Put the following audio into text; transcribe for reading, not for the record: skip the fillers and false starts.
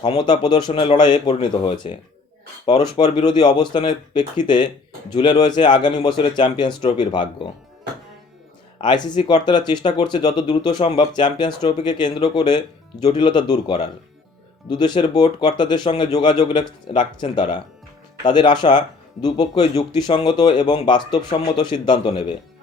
ক্ষমতা প্রদর্শনের লড়াইয়ে পরিণত হয়েছে। পরস্পর বিরোধী অবস্থানের প্রেক্ষিতে ঝুলে রয়েছে আগামী বছরের চ্যাম্পিয়ন্স ট্রফির ভাগ্য। আইসিসি কর্তারা চেষ্টা করছে যত দ্রুত সম্ভব চ্যাম্পিয়ন্স ট্রফিকে কেন্দ্র করে জটিলতা দূর করার। দুদেশের বোর্ড কর্তাদের সঙ্গে যোগাযোগ রাখছেন তারা। তাদের আশা, দুপক্ষই যুক্তিসঙ্গত এবং বাস্তবসম্মত সিদ্ধান্ত নেবে।